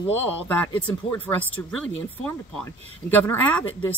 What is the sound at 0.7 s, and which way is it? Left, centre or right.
Speech, centre.